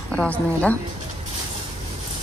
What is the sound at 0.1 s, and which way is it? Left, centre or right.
Speech, centre.